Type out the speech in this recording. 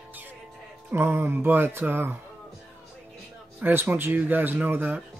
But I just want you guys to know that.